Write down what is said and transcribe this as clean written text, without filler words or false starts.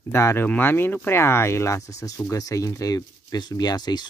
Dar mami nu prea îi lasă să sugă, să intre pe sub ea, să-i.